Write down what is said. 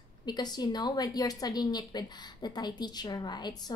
Because you know when you're studying it with the Thai teacher, right? So